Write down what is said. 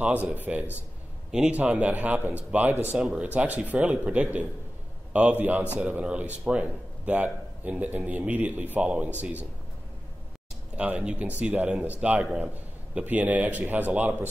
Positive phase. Anytime that happens by December, it's actually fairly predictive of the onset of an early spring that in the immediately following season. And you can see that in this diagram. The PNA actually has a lot of